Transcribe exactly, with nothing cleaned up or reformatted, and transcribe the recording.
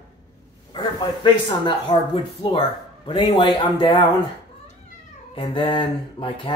Hurt my face on that hardwood floor. But anyway, I'm down. And then my cat.